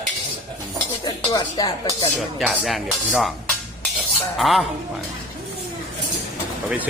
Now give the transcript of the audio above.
จะตรวจจ้าประกัน จวดจ้าดอย่างเดียวพี่น้อง อ๋อ ไป